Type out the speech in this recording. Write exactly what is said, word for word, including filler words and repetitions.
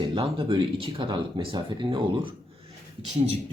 Lambda bölü iki kadarlık mesafede ne olur? İkinci.